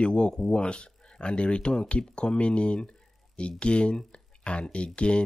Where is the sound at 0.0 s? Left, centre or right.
Left.